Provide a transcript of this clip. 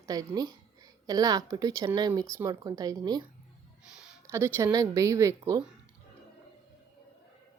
ಇದ್ದೀನಿ. ಎಲ್ಲ ಹಾಕ್ಬಿಟ್ಟು ಚೆನ್ನಾಗಿ ಮಿಕ್ಸ್ ಮಾಡ್ಕೊತಾ ಇದ್ದೀನಿ. ಅದು ಚೆನ್ನಾಗಿ ಬೇಯಬೇಕು.